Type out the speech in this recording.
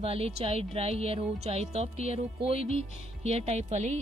वाले, चाहे dry hair हो चाहे सॉफ्ट हेयर हो, कोई भी हेयर टाइप वाले।